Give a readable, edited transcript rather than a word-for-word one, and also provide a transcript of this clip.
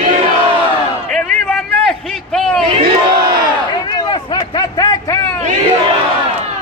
¡Viva! ¡Que viva México! ¡Viva! ¡Que viva Zacatecas! ¡Viva!